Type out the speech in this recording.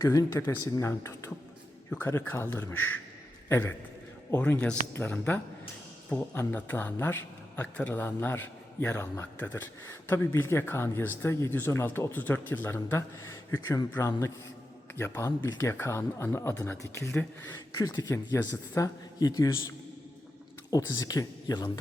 Göğün tepesinden tutup yukarı kaldırmış. Evet, Orhun yazıtlarında bu anlatılanlar, aktarılanlar yer almaktadır. Tabi Bilge Kağan yazıtı 716-34 yıllarında hükümranlık yapan Bilge Kağan adına dikildi. Kültekin yazıtı da 732 yılında.